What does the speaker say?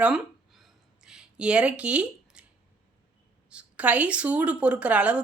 இறக்கி கை சூடு பொறுக்கிற அளவுக்கு.